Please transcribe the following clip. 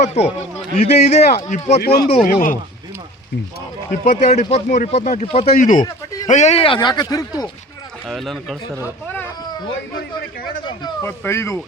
20 ಇದೆ ಇದೆ, 21, 22, 23, 24, 25. ಅಯ್ಯಯ್ಯ, ಅದು ಯಾಕೆ ತಿರುಗ್ತು? ಅವೆಲ್ಲ ಕಳಿಸ್ತಾರೆ. 25.